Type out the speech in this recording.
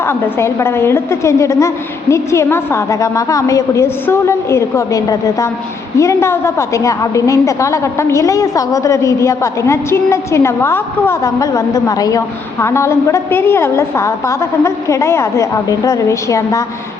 அந்த செயல்பட எடுத்து செஞ்சிடுங்க. நிச்சயமாக சாதகமாக அமையக்கூடிய சூழல் இருக்கும் அப்படின்றது தான். இரண்டாவதாக பார்த்தீங்க அப்படின்னா இந்த காலகட்டம் இளைய சகோதர ரீதியாக பார்த்தீங்கன்னா சின்ன சின்ன வாக்குவாதங்கள் வந்து மறையும். ஆனாலும் கூட பெரிய அளவில் பாதகங்கள் கிடையாது அப்படின்ற ஒரு விஷயந்தான்.